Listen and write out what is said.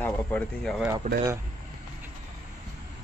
ધાબા પરથી હવે આપણે.